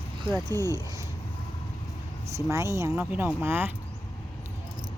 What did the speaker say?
เพื่อที่ สิมาอีหยังเนาะพี่น้องมา